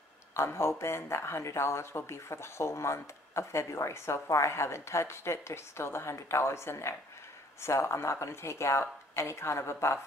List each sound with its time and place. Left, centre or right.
0.4 s speech: left